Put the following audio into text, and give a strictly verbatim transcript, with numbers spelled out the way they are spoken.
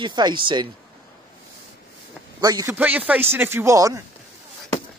Your face in. Well, you can put your face in if you want.